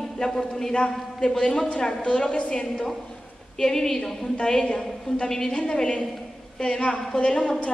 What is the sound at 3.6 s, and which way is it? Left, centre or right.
A man's voice, centre.